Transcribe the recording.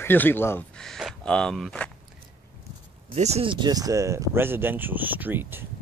Really love. This is just a residential street.